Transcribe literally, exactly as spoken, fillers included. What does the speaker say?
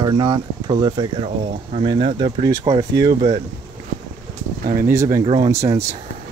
Are not prolific at all. I mean, they'll, they'll produce quite a few, but I mean, these have been growing since